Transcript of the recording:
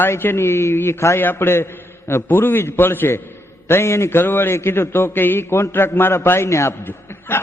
ખાય છે ને એ ખાઈ આપણે પૂરવી જ પડશે. તઈ એની ઘરવાળીએ કીધું તો કે એ કોન્ટ્રાક્ટ મારા ભાઈને આપજો.